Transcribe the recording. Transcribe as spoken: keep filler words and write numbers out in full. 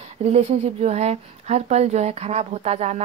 Relationship जो है हर पल जो है ख़राब होता जाना।